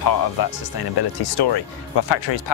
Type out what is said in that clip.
Part of that sustainability story. Our factory is